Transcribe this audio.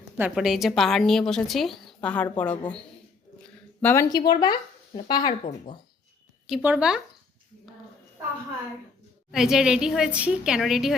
তারপরে এই যে পাহাড় নিয়ে বসেছি, পাহাড় পড়াবো। বাবান কি পড়বা? না, পাহাড় পড়বো। কি পড়বা? পাহাড়। এই যে রেডি হয়েছি। কেন রেডি?